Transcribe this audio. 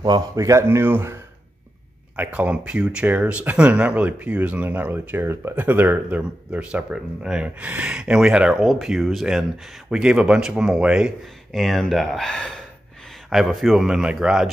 Well, we got new, I call them pew chairs. They're not really pews and they're not really chairs, but they're separate. And anyway, and we had our old pews and we gave a bunch of them away, and I have a few of them in my garage.